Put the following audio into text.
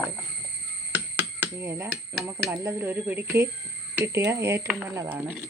ഈ ഇല നമുക്ക് നല്ലതിലൊരു പിടിക്ക് കിട്ടിയാൽ ഏറ്റവും നല്ലതാണ്.